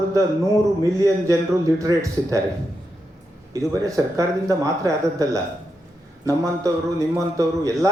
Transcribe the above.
100 million ಜನರು literates ಇದ್ದಾರೆ. ಇದು ಬರೀ ಸರ್ಕಾರದಿಂದ ಮಾತ್ರ ಆದದ್ದಲ್ಲ, ನಮ್ಮಂಥವರು ನಿಮ್ಮಂಥವರು ಎಲ್ಲ.